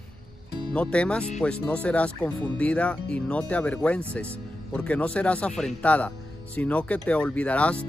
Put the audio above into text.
No temas, pues no serás confundida, y no te avergüences, porque no serás afrentada, sino que te olvidarás.